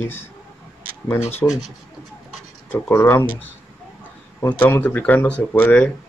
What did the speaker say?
Menos 1. Recordamos, cuando estamos multiplicando se puede